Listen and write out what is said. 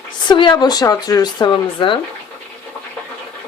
Sıvı yağ boşaltıyoruz tavamıza.